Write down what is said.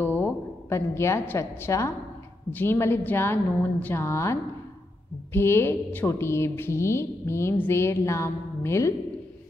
तो बन गया चच्चा। जीम अलिफ जा नून जान, भे छोटी ए भी, मीम ज़ेर लाम मिल।